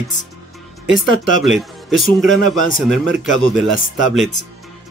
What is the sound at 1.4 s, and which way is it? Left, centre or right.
Speech, centre.